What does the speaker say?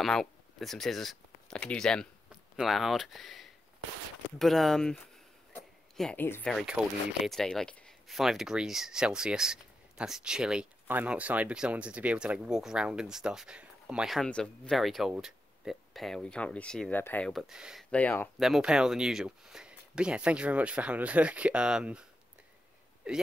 Them out. There's some scissors. I can use them. Not that hard. But yeah, it's very cold in the UK today, like 5 degrees Celsius. That's chilly. I'm outside because I wanted to be able to like walk around and stuff. My hands are very cold. A bit pale. You can't really see that they're pale, but they are. They're more pale than usual. But yeah, thank you very much for having a look. Yeah.